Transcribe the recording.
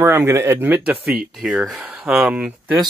I'm going to admit defeat here. This